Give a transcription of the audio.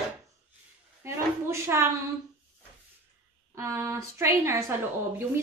Meron po siyang strainer sa loob. Yung